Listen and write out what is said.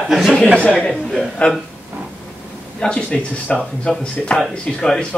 Can you say again? Yeah. I just need to start things off and sit back. This is great. This is